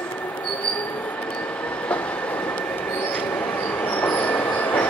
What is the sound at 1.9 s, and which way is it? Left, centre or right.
Train, left.